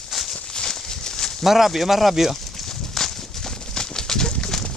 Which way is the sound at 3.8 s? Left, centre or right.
Centre.